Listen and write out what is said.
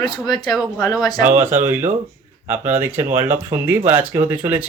শুভেচ্ছা এবং ভালোবাসা। ভালোবাসা রইল। আপনারা দেখছেন ওয়ার্ল্ড অফ সন্দীপ, আর আজকে হতে চলেছে।